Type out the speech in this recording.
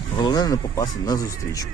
Головне не попасти на зустрічку.